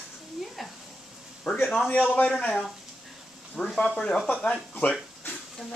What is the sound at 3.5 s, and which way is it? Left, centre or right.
Speech, centre.